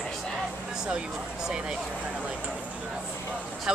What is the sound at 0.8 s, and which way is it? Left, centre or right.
Speech, centre.